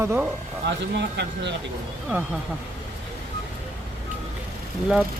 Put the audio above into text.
അതോ? ആ ഹാ ഹാ. എല്ലാ.